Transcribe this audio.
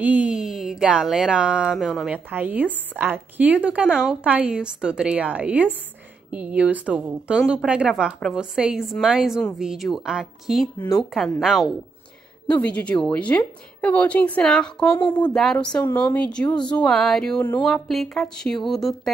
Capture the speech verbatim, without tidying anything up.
E galera, meu nome é Thaís, aqui do canal Thaís Tutoriais, e eu estou voltando para gravar para vocês mais um vídeo aqui no canal. No vídeo de hoje, eu vou te ensinar como mudar o seu nome de usuário no aplicativo do